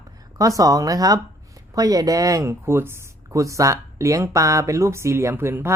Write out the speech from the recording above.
ข้อ 2 นะครับ พ่อใหญ่แดงขุดสระเลี้ยงปลาเป็นรูปสี่เหลี่ยมผืนผ้า